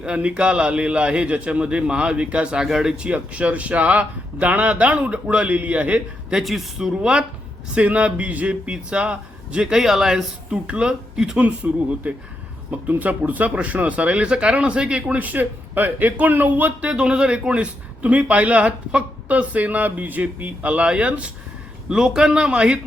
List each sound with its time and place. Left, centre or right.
0.0 s a man's voice: right
2.6 s a man's voice: centre
3.0 s a man's voice: right
6.4 s a man's voice: centre
7.8 s a man's voice: right
9.7 s a man's voice: centre
15.2 s speech: right
16.9 s a man's voice: centre
21.8 s a man's voice: centre